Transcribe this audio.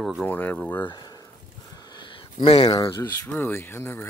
We're going everywhere. Man, I was just really, I never